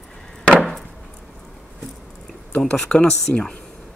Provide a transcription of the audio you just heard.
Então tá ficando assim, ó.